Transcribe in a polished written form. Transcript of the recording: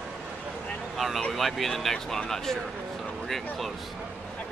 I don't know, we might be in the next one, I'm not sure. So we're getting close.